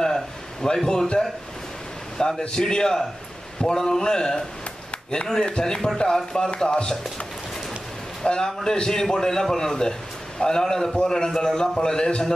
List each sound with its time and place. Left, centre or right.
0.0 s a sound: centre
2.2 s a man's voice: centre
8.2 s a man's voice: centre